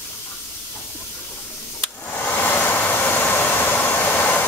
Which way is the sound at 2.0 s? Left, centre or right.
Left.